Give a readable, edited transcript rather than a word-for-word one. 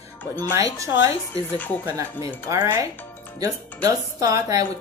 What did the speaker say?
But my choice is the coconut milk, all right? Just thought I would